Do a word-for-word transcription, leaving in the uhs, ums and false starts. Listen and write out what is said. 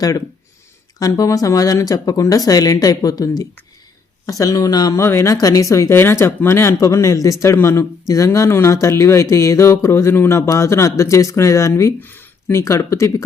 అనుపమ సమాధానం చెప్పకుండా సైలెంట్ అయిపోతుంది. అసలు నువ్వు నా అమ్మవేనా, కనీసం ఇదైనా చెప్పమని అనుపమను నిలదీస్తాడు మను. నిజంగా నువ్వు నా తల్లివి అయితే ఏదో ఒక రోజు నువ్వు నా బాధను అర్థం చేసుకునేదానివి. నీ కడుపు తీపి.